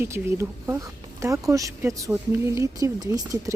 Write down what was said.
В відгуках також 500 мл 203.